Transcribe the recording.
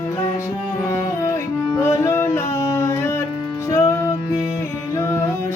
সই হলো না আর সখিল।